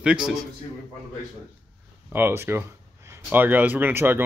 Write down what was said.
Fix it. See if we can find the basement. All right, let's go. All right, guys, we're gonna try going.